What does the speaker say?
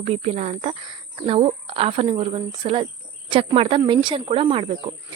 BPನ ಅಂತ ನಾವು half an ಅವರ್ಗೆ ಒಂದು ಸಲ ಚೆಕ್ ಮಾಡ್ತಾ ಮೆನ್ಷನ್ ಕೂಡ ಮಾಡಬೇಕು.